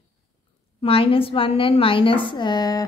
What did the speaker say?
Minus 1 and minus